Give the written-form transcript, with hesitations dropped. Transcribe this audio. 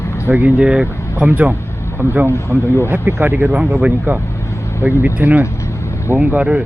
여기 이제 검정, 검정, 검정, 요 햇빛 가리개로 한 거 보니까 여기 밑에는 뭔가를.